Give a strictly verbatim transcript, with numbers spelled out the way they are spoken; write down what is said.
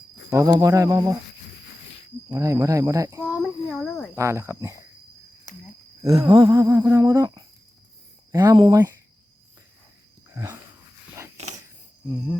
บ่บ่บ่ได้บ่บ่ บ่ได้บ่ได้บ่ได้ คอมันเหี่ยวเลย ปลาแล้วครับนี่ เออพอพอพอบ่ต้องบ่ต้อง ไปหาหมูไหม อืม